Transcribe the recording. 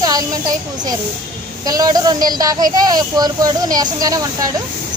ఆయిల్మెంట్ అయి పూసారు. పిల్లోడు 2 నెలల దాకా అయితే కోలుకోడు, నీరసంగానే ఉంటాడు.